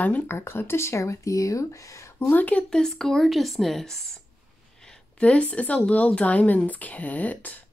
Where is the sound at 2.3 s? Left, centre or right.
Left.